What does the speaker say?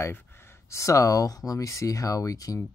So let me see how we can